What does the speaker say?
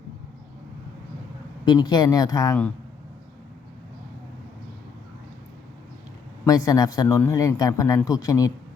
เป็นแค่แนวทาง ไม่สนับสนุนให้เล่นการพนันทุกชนิด